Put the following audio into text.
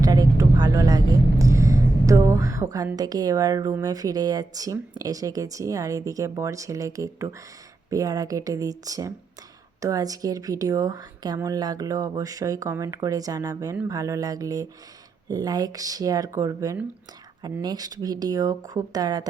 একটু ভালো লাগে। তো ওখান থেকে এবার রুমে ফিরে যাচ্ছি, এসে গেছি। আর এদিকে বর ছেলেকে একটু পেয়ারা কেটে দিচ্ছে। তো আজকের ভিডিও কেমন লাগলো অবশ্যই কমেন্ট করে জানাবেন, ভালো লাগলে লাইক শেয়ার করবেন। আর নেক্সট ভিডিও খুব তাড়াতাড়ি।